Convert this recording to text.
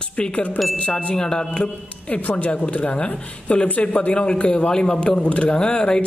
Speaker plus charging adapter, headphone jack கொடுத்துருக்காங்க. So left side பார்த்தீங்கன்னா உங்களுக்கு volume up down கொடுத்துருக்காங்க. ரைட்.